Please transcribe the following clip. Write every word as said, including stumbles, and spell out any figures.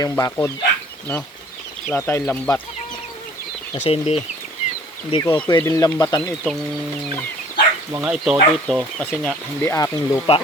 Yung bakod, no? Wala tayong lambat. Kasi hindi hindi ko pwedeng lambatan itong mga ito dito kasi nga hindi aking lupa.